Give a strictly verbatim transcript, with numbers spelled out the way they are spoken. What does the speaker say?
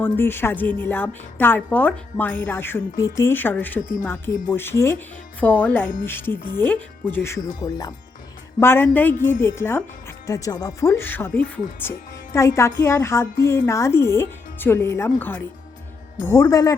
মন্দির সাজিয়ে নিলাম। তারপর মায়ের আসন পেতে সরস্বতী মাকে বসিয়ে ফল আর মিষ্টি দিয়ে পুজো শুরু করলাম। বারান্দায় গিয়ে দেখলাম একটা জবা ফুল সবে ফুটছে, তাই তাকে আর হাত দিয়ে না দিয়ে চলে এলাম ঘরে। ভোরবেলা।